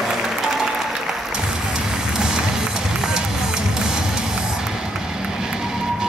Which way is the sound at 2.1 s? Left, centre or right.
Centre.